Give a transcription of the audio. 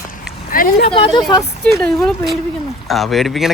അല്ല, അപ്പൊ അത് ഫസ്റ്റ് ഇട്, ഇവളെ പേടിപ്പിക്കുന്നു. ആ, പേടിപ്പിക്കണ.